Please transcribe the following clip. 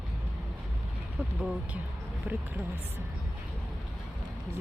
Футболки, прикраси.